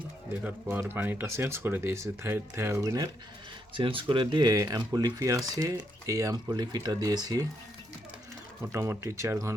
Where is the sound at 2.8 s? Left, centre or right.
Right.